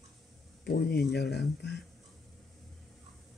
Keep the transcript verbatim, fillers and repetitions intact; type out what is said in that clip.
半圓就兩瓣。